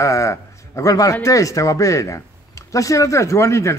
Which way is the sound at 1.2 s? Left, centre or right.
Left.